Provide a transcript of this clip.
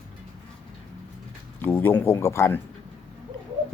อยู่ยงคงกระพัน